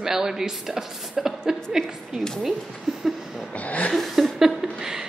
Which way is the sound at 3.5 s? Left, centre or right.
Left.